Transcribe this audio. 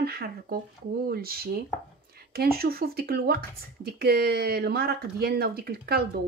نحركو كلشي، كنشوفوا في ديك الوقت ديك المرق ديالنا وديك الكالدو.